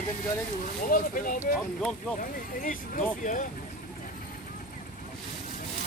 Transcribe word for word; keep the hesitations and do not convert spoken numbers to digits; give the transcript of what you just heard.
Müdahale ediyorlar. Ola da abi. Abi yok yok. Yani en iyisi burası ya.